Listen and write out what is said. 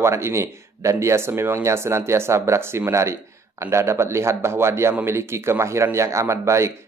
Ini dan dia sememangnya senantiasa beraksi menarik. Anda dapat lihat bahawa dia memiliki kemahiran yang amat baik.